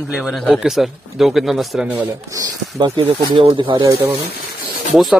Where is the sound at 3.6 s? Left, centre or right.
Right.